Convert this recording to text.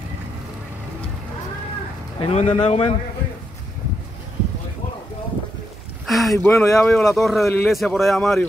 Ahí no venden nada de comer. Ay, bueno, ya veo la torre de la iglesia por allá, Mario.